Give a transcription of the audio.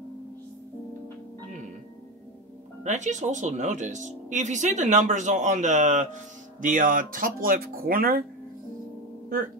But I just also noticed, if you see the numbers on the top left corner,